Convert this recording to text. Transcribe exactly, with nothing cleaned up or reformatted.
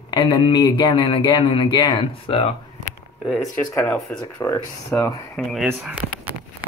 And then me again and again and again. So it's just kinda how physics works. So anyways.